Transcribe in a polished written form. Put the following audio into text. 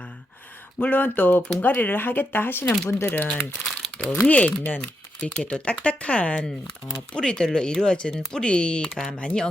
물론 또 분갈이를 하겠다 하시는 분들은 또 위에 있는 이렇게 또 딱딱한 뿌리들로 이루어진 뿌리가 많이.